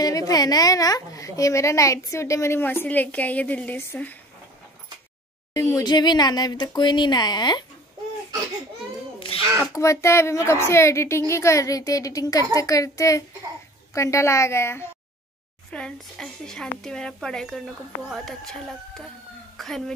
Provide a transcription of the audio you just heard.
मैंने भी पहना है ना, ये मेरा नाइट सूट है, मेरी मौसी लेके आई है दिल्ली से। मुझे भी नहाना है, अभी तक कोई नहीं नहाया है। आपको पता है अभी मैं कब से एडिटिंग ही कर रही थी, एडिटिंग करते करते कंटाला आ गया। फ्रेंड्स, ऐसी शांति मेरा पढ़ाई करने को बहुत अच्छा लगता है। घर में।